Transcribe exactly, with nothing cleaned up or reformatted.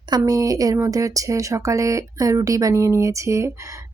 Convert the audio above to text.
আমি এর মধ্যে হচ্ছে সকালে রুটি বানিয়ে নিয়েছি।